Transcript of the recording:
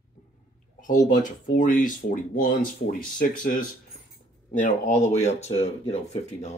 A whole bunch of 40s, 41s, 46s, now all the way up to, you know, 59.